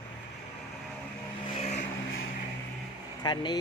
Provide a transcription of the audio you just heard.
คันนี้